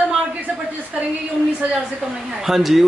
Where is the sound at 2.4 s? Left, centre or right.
Centre.